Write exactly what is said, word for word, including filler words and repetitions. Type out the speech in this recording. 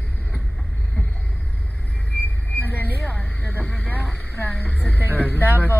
Mas ali, ó, já dá pra ver a praia. Você tem que dar a É, a gente vai